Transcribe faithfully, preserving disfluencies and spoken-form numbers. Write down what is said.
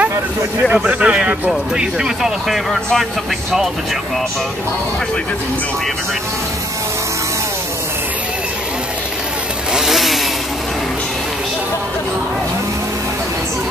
Of the first people. Please do us all a favor and find something tall to jump off of, especially this filthy immigrant.